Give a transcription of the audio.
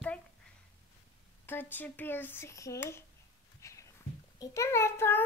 Tak. To trzy pieski. I telefon.